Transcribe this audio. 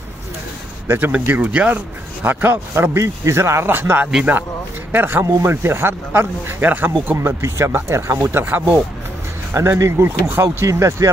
لازم نديروا ديار هكا ربي يزرع الرحمة علينا. ارحموا من في الأرض يرحمكم من في السماء، ارحموا ترحموا. أنا نقول لكم خاوتي الناس اللي.